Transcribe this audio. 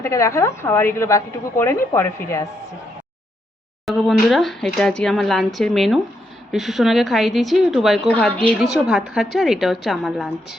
থেকে দেখালাম, আবার এগুলো বাকিটুকু করে নিই, পরে ফিরে আসছি। দেখো বন্ধুরা, এটা আজকে আমার লাঞ্চের মেনু। রিশু সোনাকে খাইয়ে দিয়েছি, টুবাইকেও ভাত দিয়ে দিয়েছি, ও ভাত খাচ্ছে। আর এটা হচ্ছে আমার লাঞ্চ।